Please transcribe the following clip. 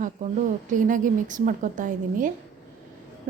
ಹಾಕ್ಕೊಂಡು ಕ್ಲೀನಾಗಿ ಮಿಕ್ಸ್ ಮಾಡ್ಕೊತಾ ಇದ್ದೀನಿ.